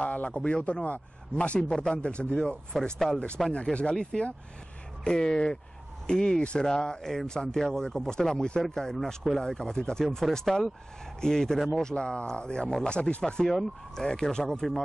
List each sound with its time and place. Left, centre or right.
0.0 s a man's voice: left; by 3.5 s centre
3.9 s speech: centre